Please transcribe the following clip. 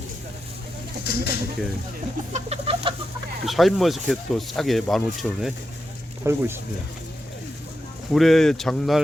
이렇게 샤인머스켓도 싸게 15,000원에 팔고 있습니다. 구례 장날.